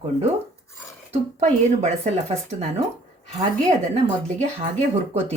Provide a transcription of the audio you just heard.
ಕೊಂಡು ತುಪ್ಪ ಏನು ಬಳಸಲ್ಲ. ಫಸ್ಟ್ ನಾನು ಹಾಗೆ ಅದನ್ನು ಮೊದಲಿಗೆ ಹಾಗೆ ಹುರ್ಕೋತೀನಿ.